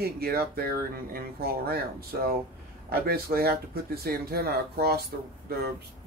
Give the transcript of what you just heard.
Can't get up there and crawl around. So I basically have to put this antenna across the